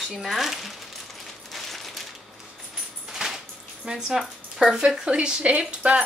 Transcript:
Mat. Mine's not perfectly shaped, but